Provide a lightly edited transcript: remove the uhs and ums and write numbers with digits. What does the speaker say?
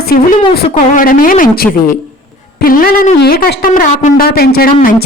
చెవులు మూసుకోవడమే మంచిది. పిల్లలను ఏ కష్టం రాకుండా పెంచడం మంచిది.